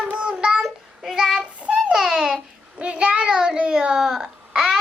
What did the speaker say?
Buradan düzeltsene. Güzel oluyor.